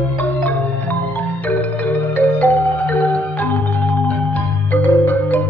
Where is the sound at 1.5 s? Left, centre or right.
Left.